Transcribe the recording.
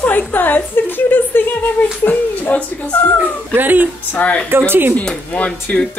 Like that. It's the cutest thing I've ever seen. She wants to go swimming. Ready? All right, go team. Team. 1, 2,